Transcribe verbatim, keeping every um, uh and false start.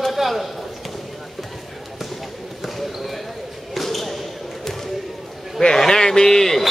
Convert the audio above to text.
Bien, Emi.